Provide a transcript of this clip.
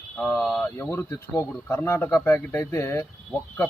ఎవరు తెచ్చుకోకూడదు. కర్ణాటక ప్యాకెట్ అయితే ఒక్క